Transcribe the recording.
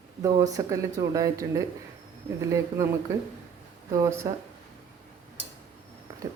ദോശക്കല്ല് ചൂടായിട്ടുണ്ട്. ഇതിലേക്ക് നമുക്ക് ദോശ.